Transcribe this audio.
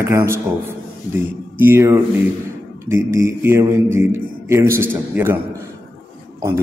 Diagrams of the ear, the hearing system diagram on the.